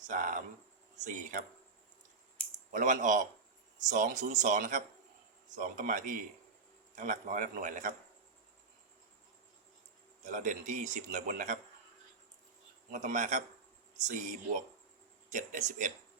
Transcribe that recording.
3 4 ครับ ผลรางวัลออก 202 นะครับ 2 ก็มาที่ ทั้งหลักร้อยหลักหน่วยเลยครับ แต่เราเด่นที่ 10 หน่วยบนนะครับ งวดต่อมาครับ4บวก7ได้11